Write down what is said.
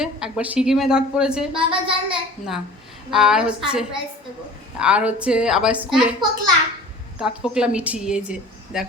একবার সিকিমে দাঁত পড়েছে। বাবা জানে না। আর হচ্ছে আবার স্কুলে দাঁত ফোকলা মিঠি, এই যে দেখো।